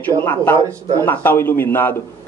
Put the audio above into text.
O Natal iluminado.